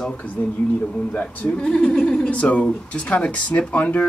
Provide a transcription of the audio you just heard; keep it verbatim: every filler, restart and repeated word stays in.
Because then you need a wound vac too. So just kind of snip under.